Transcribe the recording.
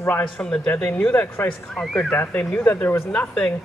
Rise from the dead. They knew that Christ conquered death. They knew that there was nothing.